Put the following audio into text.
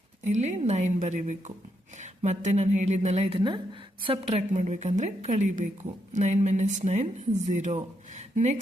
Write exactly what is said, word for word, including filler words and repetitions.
ಇಲ್ಲಿ ನೈನ್ ಬರೀಬೇಕು. ಮತ್ತೆ ನಾನು ಹೇಳಿದ್ನಲ್ಲ, ಇದನ್ನು ಸಬ್ಟ್ರಾಕ್ಟ್ ಮಾಡಬೇಕಂದ್ರೆ ಕಳಿಬೇಕು. Nine minus nine zero. Next.